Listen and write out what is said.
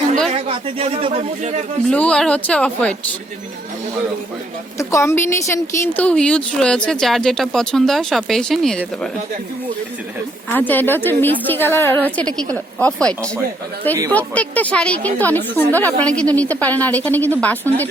সুন্দর ব্লু আর হচ্ছে off white. তো কম্বিনেশন কিন্তু হিউজ রয়েছে, যার যেটা পছন্দ হয় শপে এসে নিয়ে যেতে পারে। আচ্ছা, এটা হচ্ছে মিষ্টি কালার আর হচ্ছে এটা কি colour? Off white. তো এই প্রত্যেকটা শাড়ি কিন্তু অনেক সুন্দর, আপনারা কিন্তু নিতে পারেন। আর এখানে কিন্তু বাসন্তী।